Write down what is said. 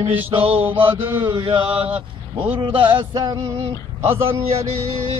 Hiç doğmadı ya. Burada esen hazan yeli.